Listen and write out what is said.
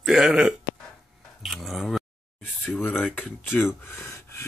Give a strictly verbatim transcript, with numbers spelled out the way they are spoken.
Better. All right. Let's see what I can do.